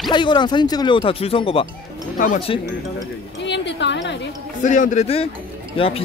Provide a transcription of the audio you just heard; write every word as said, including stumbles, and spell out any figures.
Tiger랑 사진 찍으려고 다 줄 선 거 봐. How much? พี่เอ็มติดต่อให้หน่อยดิ three hundred? 야, 비.